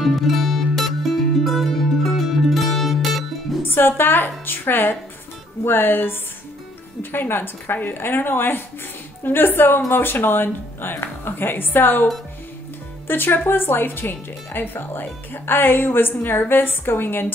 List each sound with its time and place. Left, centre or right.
0.0 s music: centre
3.6 s speech: left